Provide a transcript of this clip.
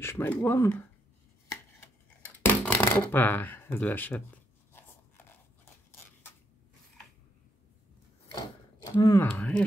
Is megvan. Hoppá, ez leesett. Na, és